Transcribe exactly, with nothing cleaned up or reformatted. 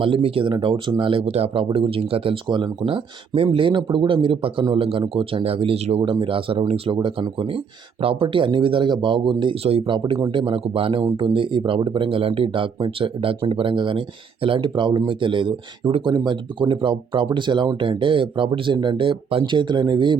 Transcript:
మళ్ళీ మీకు ఏదైనా డౌట్స్ ఉన్నా లేకపోతే ఆ ప్రాపర్టీ గురించి ఇంకా తెలుసుకోవాలనుకున్నా మేము లేనప్పుడు కూడా మీరు పక్కన వాళ్ళని కనుక్కోవచ్చు అండి. ఆ విలేజ్లో కూడా మీరు ఆ సరౌండింగ్స్లో కూడా కనుక్కొని ప్రాపర్టీ అన్ని విధాలుగా బాగుంది, సో ఈ ప్రాపర్టీ కొంటే మనకు బాగానే ఉంటుంది, ఈ ప్రాపర్టీ పరంగా ఎలాంటి డాక్యుమెంట్స్ డాక్యుమెంట్ పరంగా కానీ ఎలాంటి ప్రాబ్లం అయితే లేదు. ఇప్పుడు కొన్ని కొన్ని ప్రాపర్టీస్ ఎలా ఉంటాయంటే, ప్రాపర్టీస్ ఏంటంటే పంచాయతీలు అనేవి.